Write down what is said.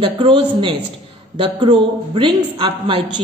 The crow's nest. The crow brings up my